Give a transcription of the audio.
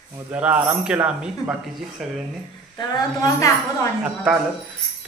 मग जरा आराम केला आम्ही बाकीची सगळ्यांनी. तर तुम्हाला दाखवतो आणि आत्ता आलं.